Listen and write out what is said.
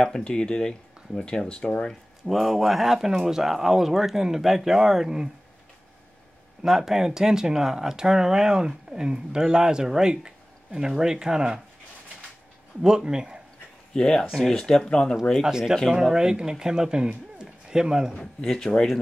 Happened to you today? You want to tell the story? Well, what happened was I was working in the backyard and not paying attention. I turned around and there lies a rake, and the rake kind of whooped me. Yeah, so you stepped on the rake and it came up. I stepped on the rake and it came up and hit my... Hit you right in